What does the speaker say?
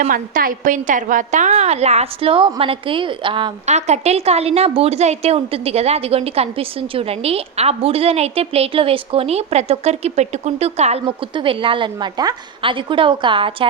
అంతా అయిపోయిన తర్వాత లాస్ట్లో మనకి ఆ కట్టెలు కాలిన బూడిద అయితే ఉంటుంది కదా, అదిగోండి కనిపిస్తుంది చూడండి. ఆ బూడిదనైతే ప్లేట్లో వేసుకొని ప్రతి ఒక్కరికి పెట్టుకుంటూ కాలు మొక్కుతూ వెళ్ళాలన్నమాట. అది కూడా ఒక ఆచారం.